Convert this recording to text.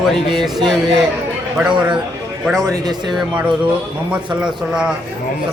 ಬಡವರಿಗೆ ಸೇವೆ, ಬಡವರಿಗೆ ಸೇವೆ ಮಾಡೋದು ಮೊಹಮ್ಮದ್ ಸಲ್ಲಾ.